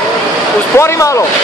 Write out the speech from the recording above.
Uspori malo.